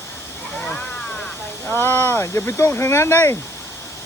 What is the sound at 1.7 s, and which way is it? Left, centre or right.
Speech, left.